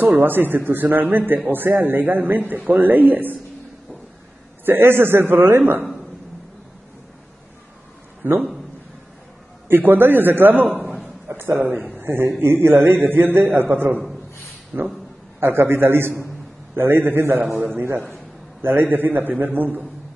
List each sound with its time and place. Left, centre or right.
0.0 s a man's voice: right
4.6 s a man's voice: right
8.2 s a man's voice: right
9.7 s a man's voice: right
11.7 s a man's voice: right